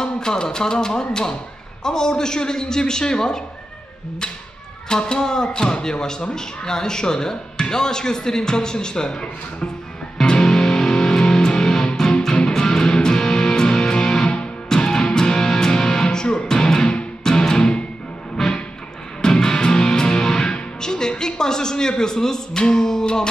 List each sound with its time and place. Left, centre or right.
0.0 s speech: centre
4.8 s speech: centre
10.2 s music: centre
14.2 s music: left
14.7 s music: centre
18.4 s music: centre
19.2 s music: centre